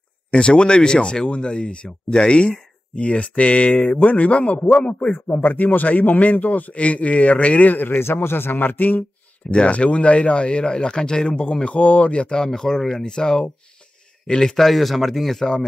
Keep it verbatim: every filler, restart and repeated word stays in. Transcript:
En segunda división. En segunda división. ¿Y ahí? Y este, bueno, y vamos, jugamos, pues, compartimos ahí momentos, eh, eh, regres- regresamos a San Martín. Ya. La segunda era, era, la cancha era un poco mejor, ya estaba mejor organizado. El estadio de San Martín estaba mejor.